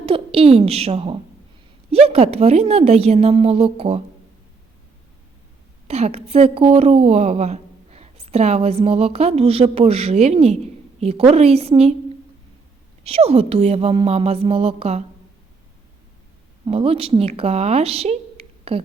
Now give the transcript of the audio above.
Іншого. Яка тварина дає нам молоко? Так, це корова. Страви з молока дуже поживні і корисні. Що готує вам мама з молока? Молочні каші.